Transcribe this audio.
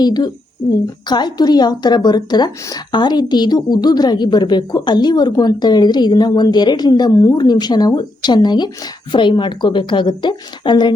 ಇದು ಕಾಯಿ ತುರಿ ಯಾವ ಥರ ಬರುತ್ತದ ಆ ರೀತಿ ಇದು ಉದ್ದುದ್ರಾಗಿ ಬರಬೇಕು. ಅಲ್ಲಿವರೆಗೂ ಅಂತ ಹೇಳಿದರೆ ಇದನ್ನು ಒಂದು 2ರಿಂದ 3 ನಿಮಿಷ ನಾವು ಚೆನ್ನಾಗಿ ಫ್ರೈ ಮಾಡ್ಕೋಬೇಕಾಗುತ್ತೆ. ಅಂದರೆ.